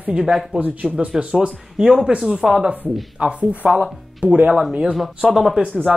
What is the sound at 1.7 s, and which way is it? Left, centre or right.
Speech, centre.